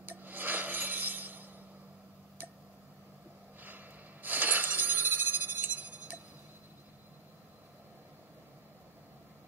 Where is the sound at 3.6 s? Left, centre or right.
Right.